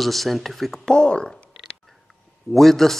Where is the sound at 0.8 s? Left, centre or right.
Centre.